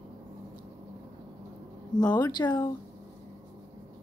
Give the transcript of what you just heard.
Mojo.